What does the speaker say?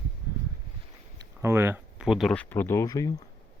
Але подорож продовжую.